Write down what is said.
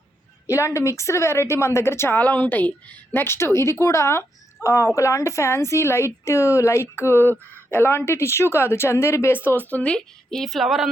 ఇలాంటి mixed variety మన దగ్గర చాలా ఉంటాయి. నెక్స్ట్ ఇది కూడా ఒకలాంటి fancy light, like ఎలాంటి టిష్యూ కాదు, చందేరి బేస్తో వస్తుంది. ఈ ఫ్లవర్.